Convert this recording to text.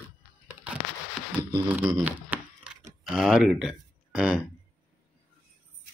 ஆறுகிட்ட. ஆ.